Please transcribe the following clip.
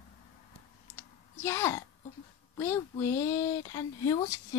Yeah, we're weird, and who wants